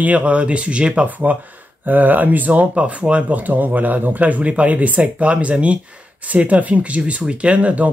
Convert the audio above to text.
Des sujets parfois amusants, parfois importants. Voilà. Donc là, je voulais parler des SEGPA, mes amis. C'est un film que j'ai vu ce week-end. Donc